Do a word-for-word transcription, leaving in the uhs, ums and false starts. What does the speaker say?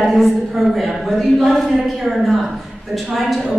That is the program, whether you like Medicare or not, but trying to